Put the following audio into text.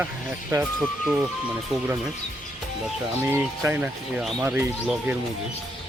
একটা ছোট্ট মানে প্রোগ্রামে, বাট আমি চাই না আমার এই ব্লগের মধ্যে।